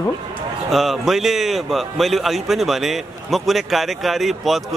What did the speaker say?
मैले अघि पनि भने, म कुनै कार्यकारी पदको।